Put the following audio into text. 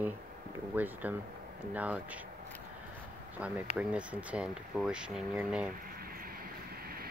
Your wisdom and knowledge, so I may bring this intent into fruition in your name.